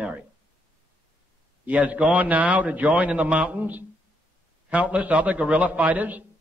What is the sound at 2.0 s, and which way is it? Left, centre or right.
A man's voice, right.